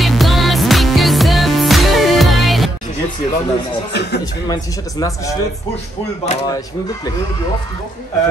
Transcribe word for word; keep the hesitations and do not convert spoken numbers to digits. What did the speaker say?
Wie geht's dir jetzt in deinem Outfit? Ich bin, mein T-Shirt ist nass geschwitzt. Push, pull, aber ich bin glücklich. Wie oft die Woche?